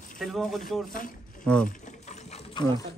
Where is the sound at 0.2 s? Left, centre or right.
Centre.